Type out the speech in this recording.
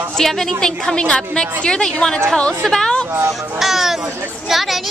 Do you have anything coming up next year that you want to tell us about? Not.